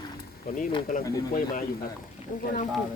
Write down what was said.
ตอนนี้ลุงกำลังปลูกกล้วยไม้อยู่ครับ ลุงกำลังปลูก